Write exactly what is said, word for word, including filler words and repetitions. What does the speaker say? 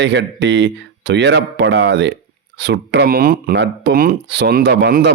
கட்டி துயரப்படாதே. சுற்றமும் நட்பும் சொந்த பந்த.